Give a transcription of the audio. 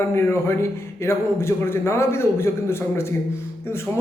হয়নি, এরকম অভিযোগ করেছে, নানাবিধ অভিযোগ কিন্তু সামনে আসছে। কিন্তু।